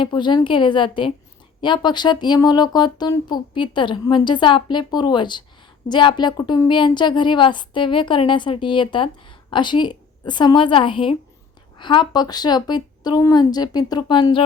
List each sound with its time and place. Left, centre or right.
0.0 s speech: centre